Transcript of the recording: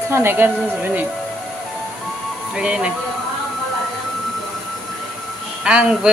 खानाय गाज्रि जाजोब्बाय नै। नै आंबो।